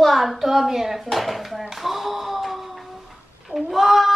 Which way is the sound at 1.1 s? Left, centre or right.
Centre.